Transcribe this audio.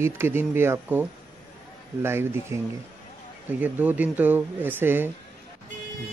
ईद के दिन भी आपको लाइव दिखेंगे। तो ये 2 दिन तो ऐसे हैं।